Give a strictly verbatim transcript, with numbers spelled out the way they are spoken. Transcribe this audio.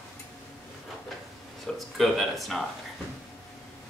So it's good that it's not.